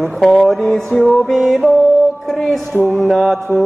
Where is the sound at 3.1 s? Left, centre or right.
Centre.